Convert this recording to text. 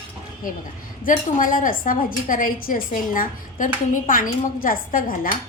हे बघा, जर तुम्हाला रस्सा भाजी करायची असेल ना तर तुम्ही पाणी मग जास्त घाला.